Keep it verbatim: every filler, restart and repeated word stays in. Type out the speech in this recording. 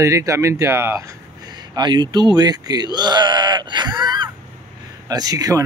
Directamente a, a YouTube es que... Así que bueno.